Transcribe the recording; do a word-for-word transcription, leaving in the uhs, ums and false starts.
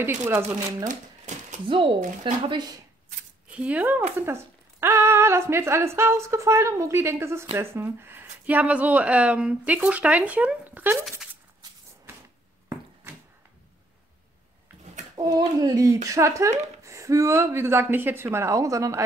Deko oder so nehmen, ne? So, dann habe ich hier, was sind das? Ah, da ist mir jetzt alles rausgefallen und Mogli denkt, das ist Fressen. Hier haben wir so ähm, Deko-Steinchen drin. Und Lidschatten für, wie gesagt, nicht jetzt für meine Augen, sondern